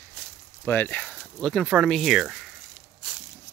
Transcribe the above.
But look in front of me here.